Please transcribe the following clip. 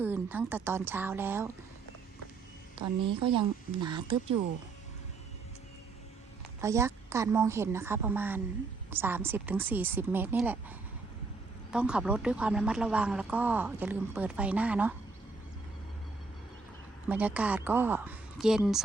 คืนตั้งแต่ตอนเช้าแล้ว ตอนนี้ก็ยังหนาตึบอยู่ ระยะการมองเห็นนะคะประมาณ 30-40 เมตรนี่แหละ ต้องขับรถด้วยความระมัดระวังแล้วก็อย่าลืมเปิดไฟหน้าเนาะ บรรยากาศก็เย็น